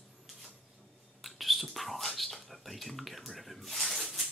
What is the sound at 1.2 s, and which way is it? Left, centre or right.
Whispering, centre.